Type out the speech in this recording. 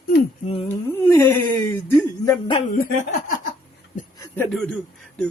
อื้อหือ ดีนั่นนั่น ดูดูดู